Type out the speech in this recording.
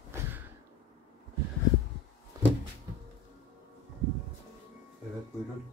Evet, buyurun.